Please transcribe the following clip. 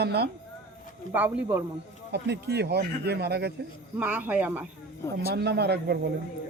নাম? বাবুলি বর্মন। আপনি কি হন যে মারা গেছে? মা হয় আমার। মার নাম আর একবার বলেন।